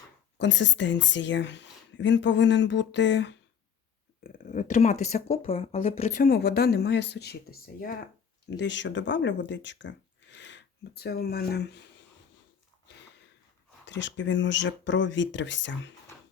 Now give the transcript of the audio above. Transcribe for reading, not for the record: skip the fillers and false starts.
Консистенції. Він повинен бути триматися купи, але при цьому вода не має сочитися. Я дещо добавлю водички, бо це у мене трішки він уже провітрився.